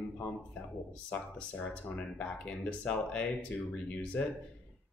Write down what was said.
Pump that will suck the serotonin back into cell A to reuse it.